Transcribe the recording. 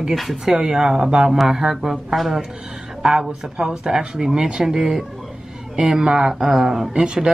Get to tell y'all about my hair growth product. I was supposed to actually mention it in my introduction.